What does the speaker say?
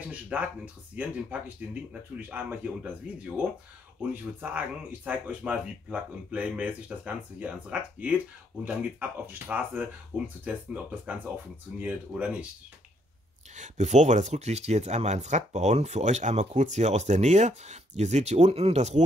Technische Daten interessieren, den packe ich den Link natürlich einmal hier unter das Video. Und ich würde sagen, ich zeige euch mal, wie Plug-and-Play-mäßig das Ganze hier ans Rad geht. Und dann geht's ab auf die Straße, um zu testen, ob das Ganze auch funktioniert oder nicht. Bevor wir das Rücklicht hier jetzt einmal ans Rad bauen, für euch einmal kurz hier aus der Nähe. Ihr seht hier unten das rote.